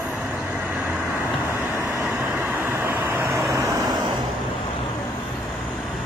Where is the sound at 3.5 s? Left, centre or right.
Right.